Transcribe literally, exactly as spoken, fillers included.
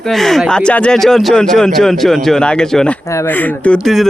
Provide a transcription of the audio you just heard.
আচ্ছা আচ্ছা, শোন শোন শোন শোন শোন শোন, আগে শোন। হ্যাঁ ভাই, বলেন। তুই উত্তেজিত।